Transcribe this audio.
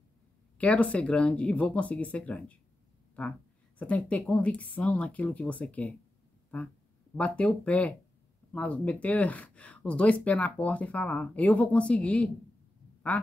Quero ser grande e vou conseguir ser grande, tá? Você tem que ter convicção naquilo que você quer, tá? Bater o pé, meter os dois pés na porta e falar, eu vou conseguir, tá?